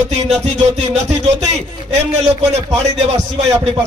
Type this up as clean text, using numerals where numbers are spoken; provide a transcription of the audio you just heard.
નથી જોતી, નથી જોતી. એમને લોકોને પાડી દેવા સિવાય આપણી પાસે.